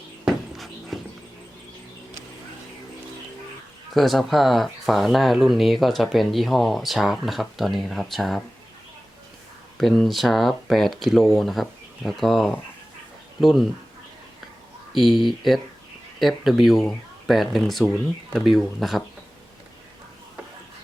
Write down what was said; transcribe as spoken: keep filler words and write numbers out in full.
เครื่องซักผ้าฝาหน้ารุ่นนี้ก็จะเป็นยี่ห้อชาร์ปนะครับตัวนี้นะครับชาร์ป เป็นชาร์ปแปดกิโลนะครับ แล้วก็ รุ่น E S F W แปดหนึ่งศูนย์ W นะครับ